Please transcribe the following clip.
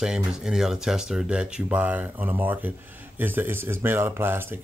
Same as any other tester that you buy on the market. It's made out of plastic.